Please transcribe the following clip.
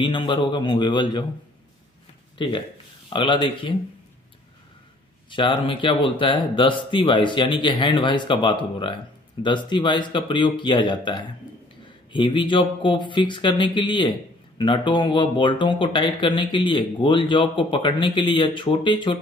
Number होगा, movable jaw. ठीक है, अगला देखिए 4 में क्या बोलता है, दस्ती वाइस यानी कि हैंड वाइस का बात हो रहा है। दस्ती वाइस का प्रयोग किया जाता है हेवी जॉब को फिक्स करने के लिए, नटों व बोल्टों को टाइट करने के लिए, गोल जॉब को पकड़ने के लिए या छोटे छोटे।